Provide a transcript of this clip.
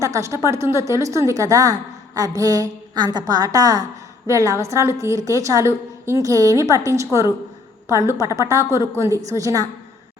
కష్టపడుతుందో తెలుస్తుంది కదా. అబ్బే అంత పాట, వీళ్ళ అవసరాలు తీరితే చాలు, ఇంకేమీ పట్టించుకోరు. పళ్ళు పటపటా కొరుక్కుంది సుజన.